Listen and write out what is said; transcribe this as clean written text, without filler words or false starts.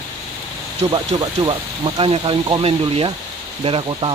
Coba, coba, coba. Makanya kalian komen dulu ya, biar aku tahu.